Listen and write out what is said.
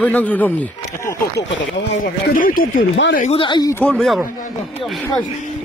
ꯅꯪꯁꯨ ꯅꯝꯅꯤ꯫ ꯀꯩꯗꯧꯕꯩ ꯇꯣꯛꯇꯣꯏꯅꯣ? ꯃꯥꯅ ꯑꯩꯉꯣꯟꯗ ꯑꯩ ꯊꯣꯛꯍꯟꯕ ꯌꯥꯕ꯭ꯔꯣ?